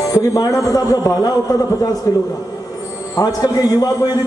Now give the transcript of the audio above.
क्योंकि महाराणा प्रताप का भाला होता था 50 किलो का। आजकल के युवा को यदि